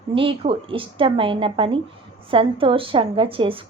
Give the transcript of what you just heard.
నీకు ఇష్టమైన పని సంతోషంగా చేసుకో.